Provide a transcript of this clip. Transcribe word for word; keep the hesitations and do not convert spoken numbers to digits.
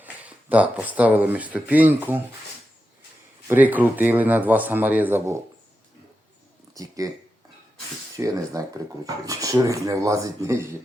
Так, поставили ми ступеньку, прикрутили на два самореза, бо тільки що я не знаю, як прикручувати. Шурик не влазить нижче.